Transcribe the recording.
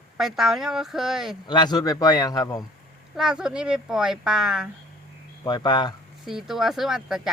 ไปเตานี่ก็เคย ล่าสุดไปปล่อยยังครับผม ล่าสุดนี้ไปปล่อยปลา ปล่อยปลา สี่ตัวซื้อมาจาก